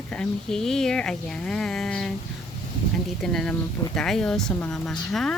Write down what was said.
I'm here. Ayan. Andito na naman po tayo sa mga mahal.